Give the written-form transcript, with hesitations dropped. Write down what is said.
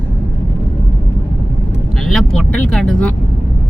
நல்லா பொட்டல் காடு தான்.